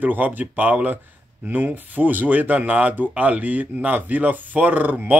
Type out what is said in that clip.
Rob de Paula num fuzuê danado ali na Vila Formosa.